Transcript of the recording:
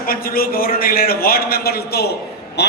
సర్పంచులు, గౌరవనీయులైన వార్డు మెంబర్లతో.